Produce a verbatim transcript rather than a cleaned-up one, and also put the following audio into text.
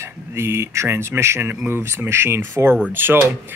The transmission moves the machine forward. So